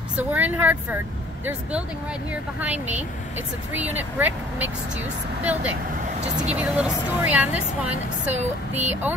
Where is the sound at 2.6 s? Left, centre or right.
Centre.